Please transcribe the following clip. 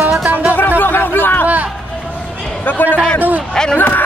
Bawah tangga, kena dua. Satu.